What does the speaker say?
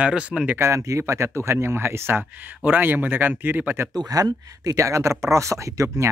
Harus mendekatkan diri pada Tuhan Yang Maha Esa. Orang yang mendekatkan diri pada Tuhan tidak akan terperosok hidupnya.